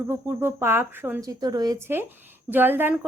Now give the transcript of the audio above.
পূর্ব পাপ সঞ্চিত রয়েছে। জলদান।